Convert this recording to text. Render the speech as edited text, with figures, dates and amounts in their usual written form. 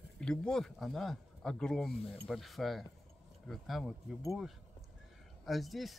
Любовь, она огромная, большая. Вот там вот любовь. А здесь